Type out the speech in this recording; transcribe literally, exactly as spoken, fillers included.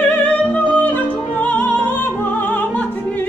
Loin de toi, ma patrie.